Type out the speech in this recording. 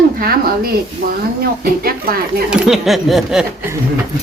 ถามเอาเลขบ่ยกให้จักบาทในค่ะ